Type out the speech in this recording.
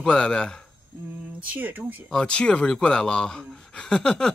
过来的？嗯，7月中旬。哦，7月份就过来了啊。